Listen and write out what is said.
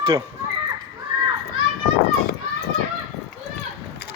Tutuyorum.